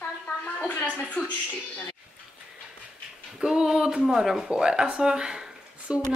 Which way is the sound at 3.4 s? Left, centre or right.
Centre.